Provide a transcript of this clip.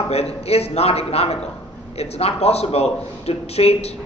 With is not economical. It's not possible to treat.